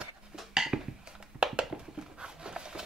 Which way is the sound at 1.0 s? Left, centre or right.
Right.